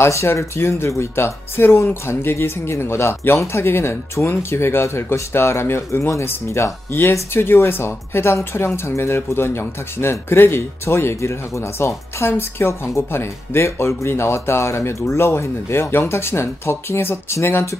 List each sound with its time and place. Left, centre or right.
0.0 s speech: left